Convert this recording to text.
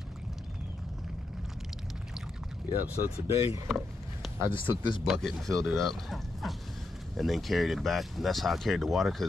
Yep, so today I just took this bucket and filled it up and then carried it back. And that's how I carried the water, because